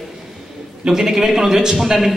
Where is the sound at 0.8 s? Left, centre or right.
Centre.